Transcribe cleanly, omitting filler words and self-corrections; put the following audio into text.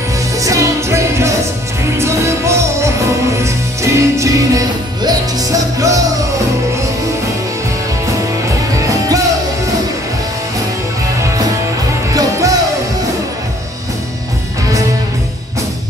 It's outrageous, screams on your voice. Jeannie, Jeannie, let yourself go. Go, go, go.